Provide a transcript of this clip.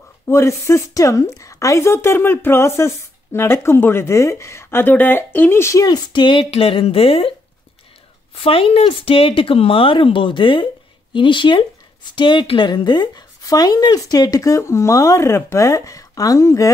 ஒரு system isothermal process நடக்கும் பொழுது அதோட இனிஷியல் ஸ்டேட்லேருந்து ஃபைனல் ஸ்டேட்டுக்கு மாறும்போது, இனிஷியல் ஸ்டேட்லேருந்து ஃபைனல் ஸ்டேட்டுக்கு மாறுறப்ப அங்கே